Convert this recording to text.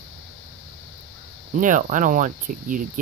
No, I don't want you to